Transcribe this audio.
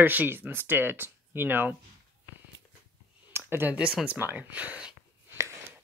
Hershey's instead, you know. And then this one's mine.